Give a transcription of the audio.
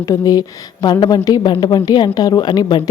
ఉంటుంది. బండబంటి బండబంటి అంటారు అని బంటి.